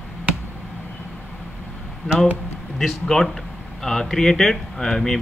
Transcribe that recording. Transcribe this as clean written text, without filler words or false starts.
Now this got created.